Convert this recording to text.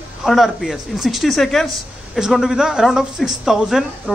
100 RPS. In 60 seconds, it's going to be the around of 6,000.